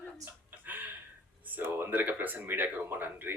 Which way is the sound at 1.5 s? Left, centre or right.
Right.